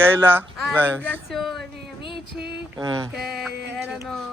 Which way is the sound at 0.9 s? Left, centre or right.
Centre.